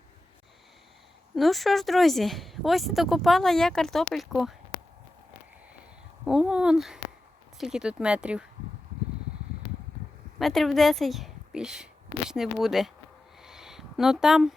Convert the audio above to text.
Ну що ж, друзі, ось і докопала я картопельку. Вон, скільки тут метрів? Метрів 10, більш не буде. Ну там.